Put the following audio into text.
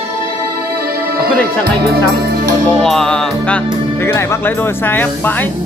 Quyết định sang anh Nguyễn sắm một bộ thì cái này bác lấy đôi size F bãi.